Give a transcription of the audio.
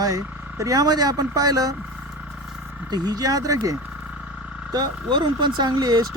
आहे. तर यामध्ये आपण पाहिलं तर ही जी अद्रक आहे तर वरून पण चांगली आहे.